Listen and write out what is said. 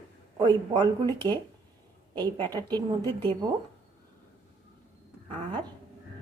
ওই বলগুলিকে এই ব্যাটারটির মধ্যে দেব আর।